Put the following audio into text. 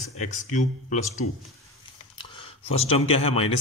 X cube plus 2। First term क्या है?